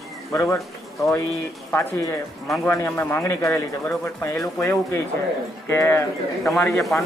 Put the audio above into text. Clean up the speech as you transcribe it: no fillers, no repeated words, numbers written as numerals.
બરોબર? તો એ પાછી માંગવાની અમે માંગણી કરેલી છે, બરોબર? પણ એ લોકો એવું કહે છે કે તમારી જે